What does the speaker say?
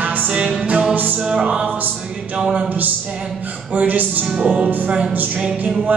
I said, no, sir, officer, you don't understand. We're just two old friends drinking.